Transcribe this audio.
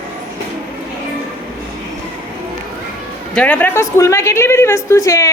ઝડપ રાખો, સ્કૂલમાં કેટલી બધી વસ્તુ છે.